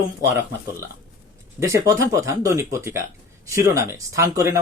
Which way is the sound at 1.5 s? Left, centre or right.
Centre.